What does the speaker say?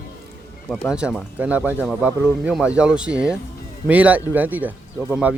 ဒီမှာပန်းခြံမှာကန္နာပန်းခြံမှာဘာဖလိုမြို့မှာရောက်လို့ရှိရင်မေးလိုက်လူတိုင်းသိတယ်ကျွန်တော်ဗမာပြည်။